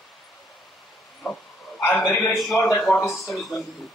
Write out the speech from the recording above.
You know, I am very, very sure that what this system is going to do.